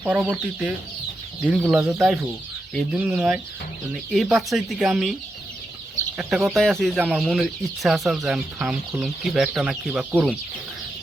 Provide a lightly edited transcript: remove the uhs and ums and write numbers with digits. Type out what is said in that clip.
পরবর্তীতে দিনগুলো যে তাইফু এই দিনগুলো মানে এই বাচ্চাই থেকে আমি একটা কথাই আছে যে আমার মনের ইচ্ছা আছে যে আমি ফার্ম খুলুম, কিবা একটা না কিবা করুম।